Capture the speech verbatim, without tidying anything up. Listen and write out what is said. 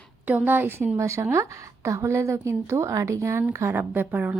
ᱪᱚᱸᱫᱟ ᱤᱥᱤᱱ ᱵᱟᱥᱟᱝᱟ, ᱛᱟᱦᱚᱞᱮ ᱫᱚ ᱠᱤᱱᱛᱩ ᱟᱹᱰᱤᱜᱟᱱ ᱠᱷᱟᱨᱟᱯ ᱵᱮᱯᱟᱨ᱾